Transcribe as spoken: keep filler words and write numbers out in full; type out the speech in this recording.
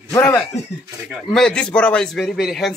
Bora bhai, मैं this Bora bhai is very very handsome.